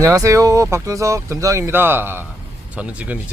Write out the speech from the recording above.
안녕하세요, 박준석 점장입니다. 저는 지금 이제